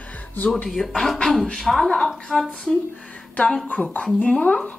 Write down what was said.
So, die Schale abkratzen, dann Kurkuma.